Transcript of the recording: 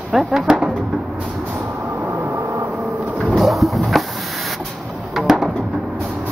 来来上。